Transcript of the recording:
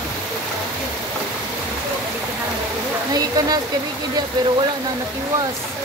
Nagikan na si Ricky dia pero wala na natiwas.